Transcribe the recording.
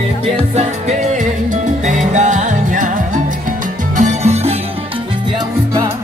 Piensas que él te engaña y fuiste a buscar.